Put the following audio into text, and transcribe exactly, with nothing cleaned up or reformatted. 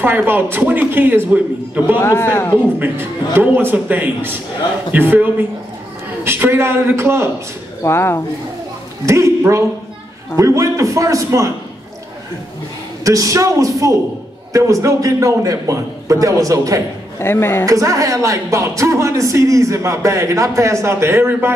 Probably about twenty kids with me. The Bubble Wow. Effect movement, doing some things. You feel me? Straight out of the clubs. Wow. Deep, bro. We went the first month. The show was full. There was no getting on that month, but that was okay. Amen. Because I had like about two hundred C Ds in my bag, and I passed out to everybody.